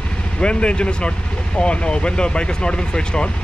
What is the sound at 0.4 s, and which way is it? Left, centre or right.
Speech, left.